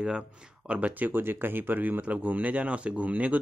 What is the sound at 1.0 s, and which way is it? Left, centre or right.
Speech, right.